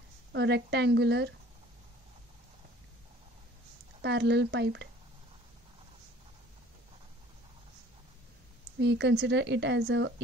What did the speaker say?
A rectangular parallel piped. We consider it as a